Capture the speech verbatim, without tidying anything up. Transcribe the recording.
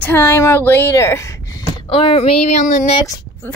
Time or later. Or maybe on the next.